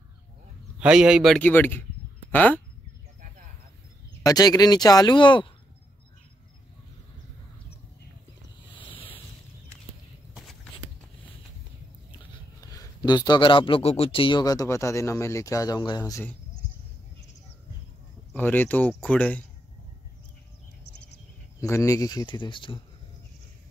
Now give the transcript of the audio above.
हई हई बड़की बड़की। हाँ अच्छा, एकरे नीचे आलू हो। दोस्तों अगर आप लोग को कुछ चाहिए होगा तो बता देना, मैं लेके आ जाऊंगा यहाँ से। और ये तो उखड़ है, गन्ने की खेती दोस्तों।